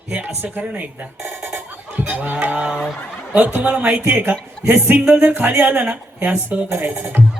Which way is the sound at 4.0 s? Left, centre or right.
Right.